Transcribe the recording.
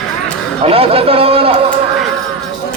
అలా జత రావాలా?